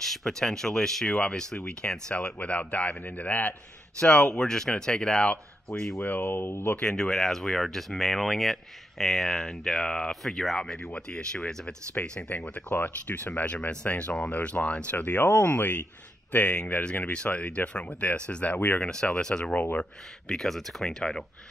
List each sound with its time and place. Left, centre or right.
0.0 s speech: centre; by 3.5 s left
4.0 s speech: centre
5.9 s speech: left
6.8 s speech: centre; by 18.8 s left
18.8 s speech: centre
20.2 s speech: centre